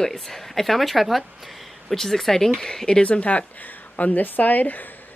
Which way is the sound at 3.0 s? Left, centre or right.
Left.